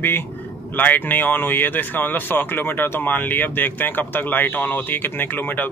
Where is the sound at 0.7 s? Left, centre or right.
Left.